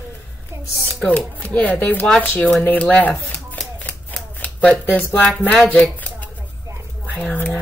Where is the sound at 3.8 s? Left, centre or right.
Left.